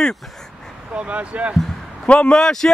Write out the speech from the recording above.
Come on, Mercia. Come on, Mercia.